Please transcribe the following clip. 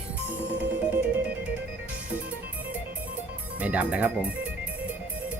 ไม่ดับนะครับผม